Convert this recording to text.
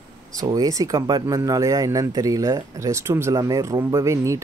So AC கம்பார்ட்மெண்ட்னாலேயா என்னன்னு தெரியல, rest rooms எல்லாமே ரொம்பவே நீட்.